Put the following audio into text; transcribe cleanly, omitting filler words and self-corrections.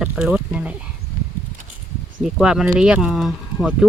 สับปะรดนั่นแหละ ดีกว่ามันเลี้ยงหัวจุ